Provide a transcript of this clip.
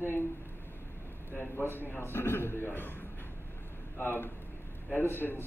Thing, then Westinghouse says they're the other. Edison's